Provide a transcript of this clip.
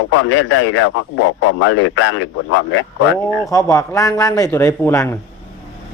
ความได้แล้วเขาก็บอกความมาเลขล่างเลขบนความเด้ โอ้ เขาบอกล่าง ล่างได้ตัวใดปู่ล่างน่ะ